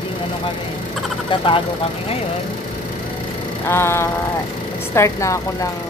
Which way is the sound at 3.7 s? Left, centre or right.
Centre.